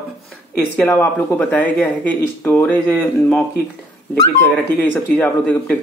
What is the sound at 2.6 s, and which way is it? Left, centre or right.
Speech, centre.